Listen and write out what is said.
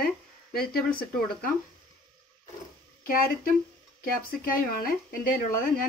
Vegetables ഇട്ട് കൊടുക്കാം. ക്യാരറ്റും ക്യാപ്സിക്കായുമാണ് എന്റെ കയ്യിലുള്ളത്. ഞാൻ